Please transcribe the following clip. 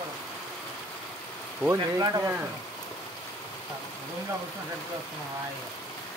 Phone చేసిన. రూమ్లో కూర్చొని సెల్ఫ్లో వస్తున్నాం హాయిగా.